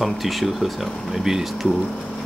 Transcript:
Some tissue first, yeah. Maybe it's too.